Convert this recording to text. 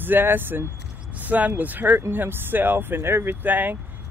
Possessed, and son was hurting himself and everything.